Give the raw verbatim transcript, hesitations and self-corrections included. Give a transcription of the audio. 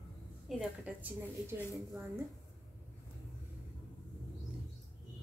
ఇది ఒకటి వచ్చిందండి, చూడండి ఎంత బాగుందో.